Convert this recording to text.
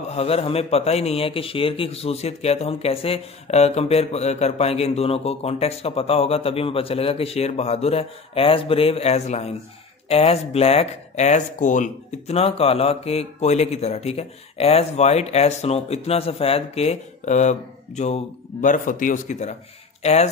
अगर हमें पता ही नहीं है कि शेर की खसूसियत क्या है तो हम कैसे कंपेयर कर पाएंगे इन दोनों को? कॉन्टेक्स्ट का पता होगा तभी हमें पता चलेगा कि शेर बहादुर है। As brave as lion, as black as coal, इतना काला के कोयले की तरह, ठीक है। As white as snow, इतना सफ़ेद के जो बर्फ़ होती है उसकी तरह। एज।